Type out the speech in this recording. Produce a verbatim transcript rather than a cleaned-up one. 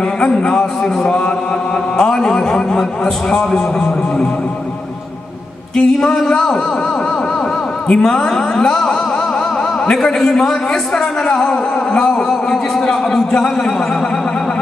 अन्नास से मुराद आल मोहम्मद, अस्हाब मोहम्मद कि ईमान लाओ, ईमान लाओ, लेकिन ईमान इस तरह न लाओ लाओ कि जिस तरह अबू जहल ने माना।